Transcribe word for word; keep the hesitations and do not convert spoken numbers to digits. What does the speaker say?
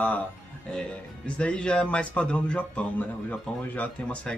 É, isso daí já é mais padrão do Japão, né? O Japão já tem umas regras.